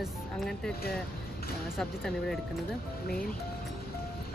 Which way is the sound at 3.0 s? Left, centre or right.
Left.